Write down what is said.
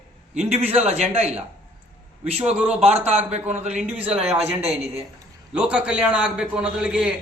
Individual agenda ಇಲ್ಲ. ವಿಶ್ವಗುರು ಭಾರತ ಆಗಬೇಕು ಅನ್ನೋದ್ರಲ್ಲಿ ಇಂಡಿವಿಜುವಲ್ ಅಜೆಂಡಾ ಏನಿದೆ? ಲೋಕ ಕಲ್ಯಾಣ ಆಗಬೇಕು ಅನ್ನೋದ್ರೊಳಗೆ.